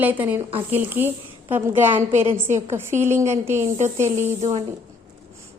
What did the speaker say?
అయితే నేను అఖిల్కి పాపం గ్రాండ్ పేరెంట్స్ యొక్క ఫీలింగ్ అంటే ఏంటో తెలియదు అని.